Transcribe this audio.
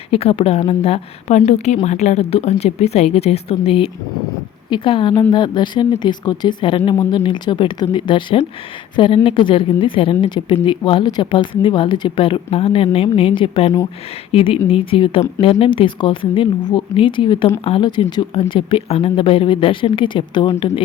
ఇక అప్పుడు ఆనంద పండుకి మాట్లాడొద్దు అని చెప్పి సైగ చేస్తుంది. ఇక ఆనంద దర్శన్ని తీసుకొచ్చి శరణ్య ముందు నిల్చోబెడుతుంది. దర్శన్, శరణ్యకు జరిగింది శరణ్య చెప్పింది, వాళ్ళు చెప్పాల్సింది వాళ్ళు చెప్పారు, నా నిర్ణయం నేను చెప్పాను, ఇది నీ జీవితం, నిర్ణయం తీసుకోవాల్సింది నువ్వు, నీ జీవితం ఆలోచించు అని చెప్పి ఆనంద భైరవి దర్శన్కి చెప్తూ ఉంటుంది.